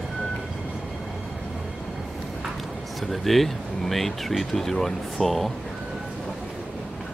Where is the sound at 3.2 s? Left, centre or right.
Centre.